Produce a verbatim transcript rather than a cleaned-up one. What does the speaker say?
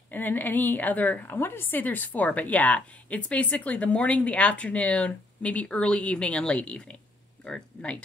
And then any other, I wanted to say there's four, but yeah, it's basically the morning, the afternoon, maybe early evening and late evening or night.